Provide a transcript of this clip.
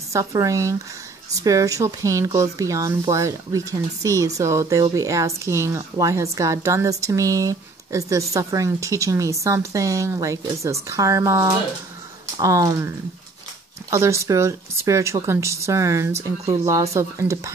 Suffering. Spiritual pain goes beyond what we can see. So they will be asking, why has God done this to me? Is this suffering teaching me something? Like, is this karma? Other spiritual concerns include loss of independence.